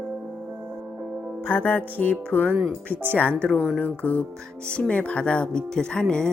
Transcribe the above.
바다 깊은 빛이 안 들어오는 그 심해 바다 밑에 사는.